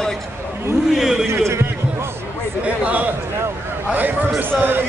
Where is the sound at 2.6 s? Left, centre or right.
Right.